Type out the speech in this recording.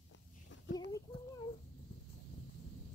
Here we come again.